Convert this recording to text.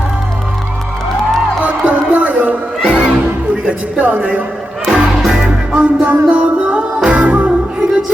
어떤가요? 우리 같이 떠나요. 언덕 너머 해가.